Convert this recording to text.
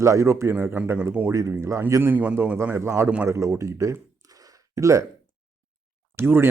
ஐரோப்பிய கண்டங்களுக்கும் ஓடிடுவீங்களா? அங்கேருந்து நீங்கள் வந்தவங்க தானே எல்லாம் ஆடு மாடுகளை ஓட்டிக்கிட்டு. இல்லை, இவருடைய